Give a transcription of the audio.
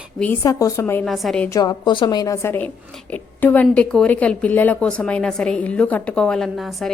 Visa కోసమైనా సరే, job కోసమైనా సరే, ఎటువంటి కోరికలు పిల్లల కోసమైనా సరే, ఇల్లు కట్టుకోవాలన్నా సరే.